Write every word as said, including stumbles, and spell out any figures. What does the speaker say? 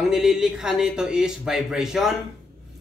Ang nililikha nito is vibration.